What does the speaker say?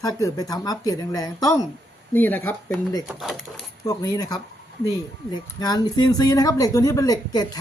ถ้าเกิดไปทำอัปเกรดแรงๆต้องนี่นะครับเป็นเหล็ก พวกนี้นะครับ นี่เหล็กงาน CNC นะครับเหล็กตัวนี้เป็นเหล็กเกรดแ